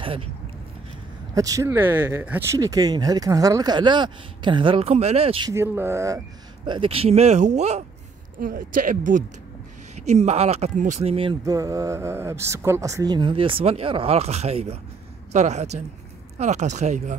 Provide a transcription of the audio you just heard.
حال. هادشي اللي كاين. هذه كنهضر لكم على هادشي ديال داكشي ما هو تعبد. اما علاقة المسلمين بالسكان الأصليين ديال اسبانيا راه علاقة خايبة صراحة، علاقة خايبة.